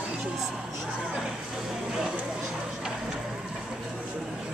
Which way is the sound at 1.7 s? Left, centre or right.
Centre.